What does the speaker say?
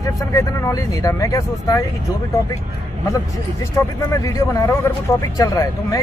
Description का इतना knowledge नहीं था। मैं क्या सोचता है कि जो भी टॉपिक, मतलब जिस टॉपिक में मैं वीडियो बना रहा हूँ, अगर वो टॉपिक चल रहा है तो मैं।